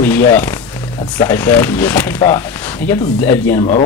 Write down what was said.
هي هذه الصحيفة هي صحيفة هي ضد الأديان معروف.